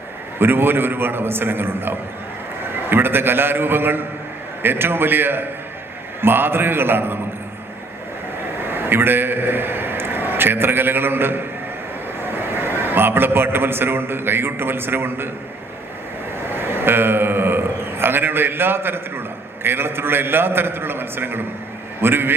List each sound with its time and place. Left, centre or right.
0.3 s a man's voice: right
8.7 s a man's voice: right
16.5 s a sound: right
19.6 s a man's voice: right